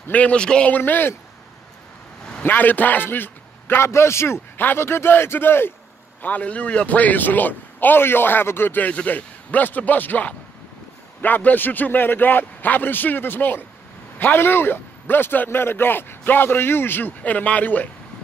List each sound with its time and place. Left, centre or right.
0.1 s a man's voice: left
0.7 s a man's voice: left
2.4 s a man's voice: left
6.2 s a man's voice: left
17.2 s a man's voice: left